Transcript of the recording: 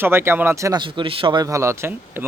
সবাই কেমন আছেন? আশা করি সবাই ভালো আছেন। এবং